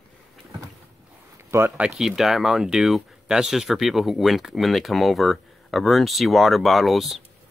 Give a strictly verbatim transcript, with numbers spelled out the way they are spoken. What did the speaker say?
But I keep Diet Mountain Dew. That's just for people who when, when they come over. Emergency water bottles.